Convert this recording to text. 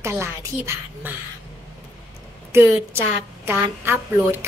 กราที่ผ่านมา เกิดจากการอัปโหลด